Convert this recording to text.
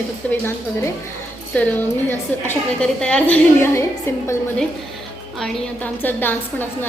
फक्त वेदांत वगैरे. तर मी असं अशा प्रकारे तयार झालेली आहे सिम्पलमध्ये आणि आता आमचा डान्स पण असणार.